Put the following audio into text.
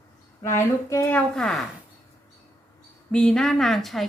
ลายลูกแก้วค่ะ มีหน้านางชาย